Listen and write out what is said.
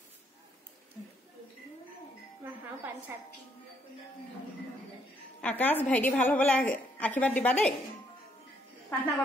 আকাশ ভাইটি ভাল হ'বলৈ আশীৰ্বাদ দিবা দেই। প্ৰাৰ্থনা।